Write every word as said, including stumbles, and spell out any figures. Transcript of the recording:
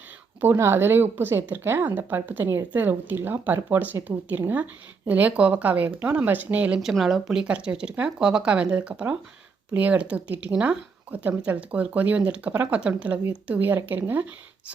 உப்பு நான் அதிலேயே உப்பு சேர்த்துருக்கேன். அந்த பருப்பு தண்ணி எடுத்து அதில் ஊற்றிடலாம். பருப்போடு சேர்த்து ஊற்றிடுங்க. இதிலேயே கோவக்காய் வேகட்டும். நம்ம சின்ன எலுமிச்சம்பழம் அளவு புளி கரைச்சி வச்சுருக்கேன். கோவக்காய் வெந்ததுக்கப்புறம் புளியை எடுத்து ஊற்றிட்டிங்கன்னா கொத்தமல்லி தழை ஒரு கொதி வந்ததுக்கப்புறம் கொத்தமல்லி தழை தூவி இறக்கிடுங்க.